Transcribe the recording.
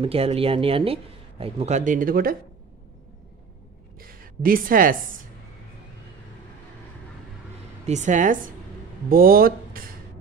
කෑල්ල ලියන්න යන්නේ. රයිට්, මොකක්ද දෙන්නේ එතකොට? This has both.